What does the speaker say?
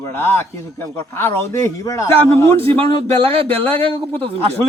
বেড়া কিছু কেমন কর কারও দেহি বেড়া। তা আপনি মুন্সি মানুষ বেলাগে বেলাগে কথা শুনছি। আসলে।